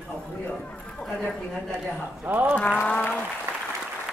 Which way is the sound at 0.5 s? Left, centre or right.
Centre.